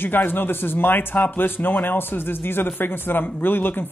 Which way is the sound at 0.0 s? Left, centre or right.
Left.